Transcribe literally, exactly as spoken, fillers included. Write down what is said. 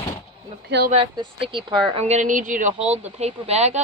I'm gonna peel back the sticky part. I'm gonna need you to hold the paper bag up.